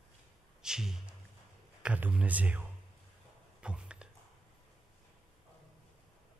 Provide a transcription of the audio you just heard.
ci ca Dumnezeu. Punct.